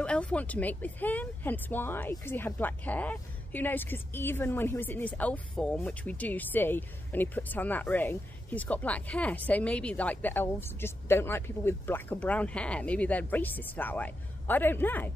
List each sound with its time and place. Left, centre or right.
0.0 s speech: centre